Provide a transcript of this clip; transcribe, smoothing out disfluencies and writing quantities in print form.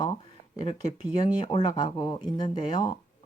이렇게 비경이 올라가고 있는데요.